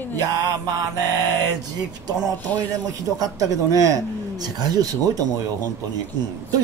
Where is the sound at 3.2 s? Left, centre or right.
Right.